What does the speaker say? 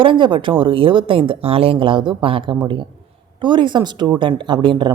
குறைஞ்சபட்சம் ஒரு 25 ஆலயங்களாவது பார்க்க முடியும். டூரிசம் ஸ்டூடெண்ட் அப்படின்ற